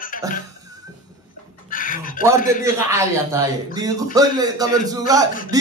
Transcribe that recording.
Waarta dhiiqa caadiya tahay, dhiiqooley Qamar Suugaan.